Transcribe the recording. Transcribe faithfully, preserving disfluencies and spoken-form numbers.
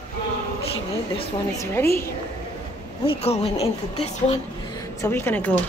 Okay, this one is ready. We going into this one. So we're gonna go.